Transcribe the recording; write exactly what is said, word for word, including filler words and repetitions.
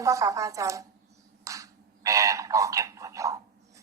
บ่ค่ะพระอาจารย์ แม่นเก้าเจ็ดตัวเดียว